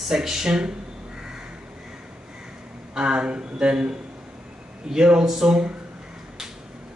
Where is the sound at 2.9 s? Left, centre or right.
Right.